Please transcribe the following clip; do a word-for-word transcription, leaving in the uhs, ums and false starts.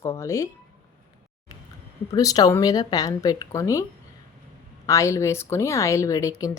కోవాలి. ఇప్పుడు స్టవ్ మీద ప్యాన్ పెట్టుకొని ఆయిల్ వేసుకొని, ఆయిల్ వేడెక్కిన.